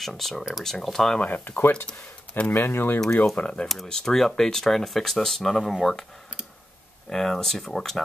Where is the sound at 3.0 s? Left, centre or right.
Centre.